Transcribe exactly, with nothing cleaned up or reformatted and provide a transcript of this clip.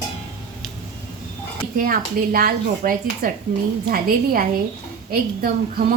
इथे आपली लाल भोपळ्याची चटणी झालेली आहे, एकदम खमंग.